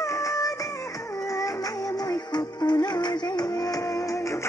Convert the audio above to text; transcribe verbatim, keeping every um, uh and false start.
দেহালে মই সপোনৰে।